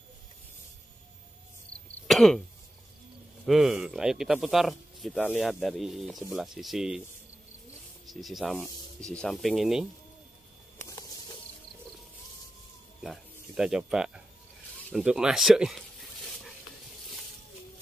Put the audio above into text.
Ayo kita putar, kita lihat dari sebelah sisi samping ini. Nah, kita coba untuk masuk.